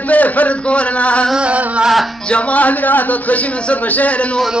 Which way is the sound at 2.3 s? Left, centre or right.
Left.